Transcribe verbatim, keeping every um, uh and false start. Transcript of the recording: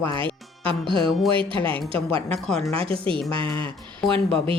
วายอำเภอห้วยแถลงจังหวัดนครราชสีมาม่วนบ่มี